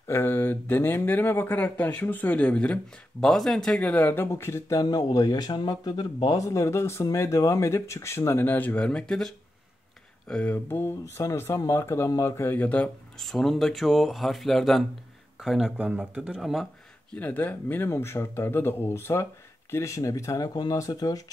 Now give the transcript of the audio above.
Deneyimlerime bakaraktan şunu söyleyebilirim. Bazı entegrelerde bu kilitlenme olayı yaşanmaktadır. Bazıları da ısınmaya devam edip çıkışından enerji vermektedir. Bu sanırsam markadan markaya ya da sonundaki o harflerden kaynaklanmaktadır. Ama yine de minimum şartlarda da olsa girişine bir tane kondansatör,